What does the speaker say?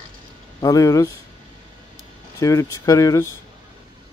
Alıyoruz. Çevirip çıkarıyoruz.